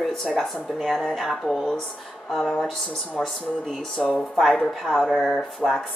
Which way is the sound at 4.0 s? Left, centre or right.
Centre.